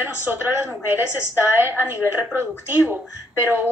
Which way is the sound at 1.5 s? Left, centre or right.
Right.